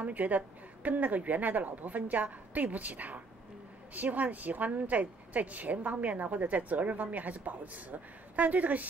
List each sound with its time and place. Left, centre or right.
0.0 s a woman's voice: right